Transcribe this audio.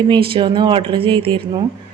മീഷോന്ന് order ചെയ്തിരുന്നു.